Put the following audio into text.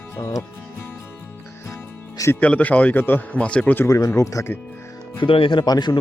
শীতকালে তো স্বাভাবিকত মাছের প্রচুর পরিমাণ রোগ থাকে, সুতরাং এখানে পানি শূন্য।